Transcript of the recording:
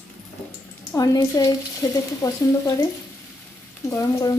অন্বেষা খেতে খুব পছন্দ করে গরম গরম।